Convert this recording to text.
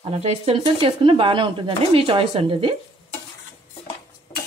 అలా టేస్ట్ చేసుకుని బాగానే ఉంటుందండి, మీ చాయిస్ అండి అది.